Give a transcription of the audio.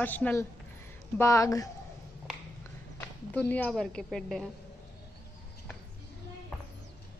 Personal बाग, दुनिया भर के पेड़ हैं।